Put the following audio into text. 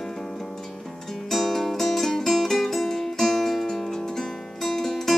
(no speech)